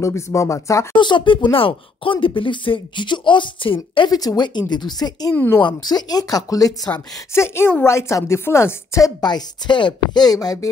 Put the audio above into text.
No be small matter. So some people now come dey believe say Juju Austin, everything wey im dey do, say im know am, say im calculate am, say im write am, dey follow am step by step. Hey, my baby.